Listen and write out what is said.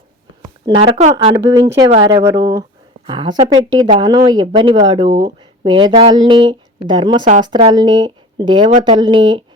నరకం అనుభవించే వారెవరు? ఆశ పెట్టి దానం ఇవ్వనివాడు, వేదాల్ని, ధర్మశాస్త్రాల్ని, దేవతల్ని.